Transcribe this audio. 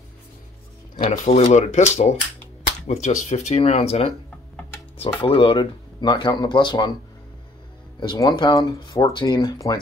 And a fully loaded pistol with just 15 rounds in it, so fully loaded, not counting the +1, is 1 pound, 14.7